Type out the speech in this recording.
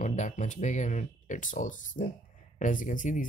Not that much big, and it's also slim. And as you can see, these